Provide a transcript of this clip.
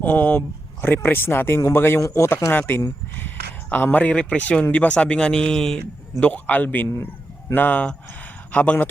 Of refresh natin. Kumbaga yung utak natin, marirefresh yun. Di ba sabi nga ni Doc Alvin na habang